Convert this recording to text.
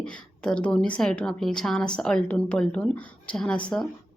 तर दोन्ही साईडून आपल्याला छान असं अलटून पलटून छान असं.